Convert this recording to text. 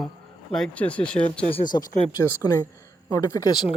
Like చేసి, share చేసి, subscribe చేసుకుని నోటిఫికేషన్.